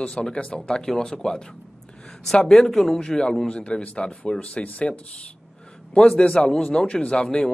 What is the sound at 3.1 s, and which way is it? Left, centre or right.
A man's voice, centre.